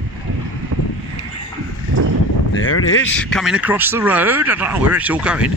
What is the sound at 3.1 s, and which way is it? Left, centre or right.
Speech, centre.